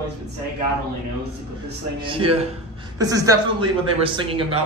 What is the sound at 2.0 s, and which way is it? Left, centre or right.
A woman's voice, centre.